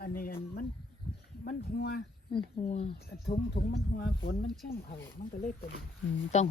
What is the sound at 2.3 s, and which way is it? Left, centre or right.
Speech, left.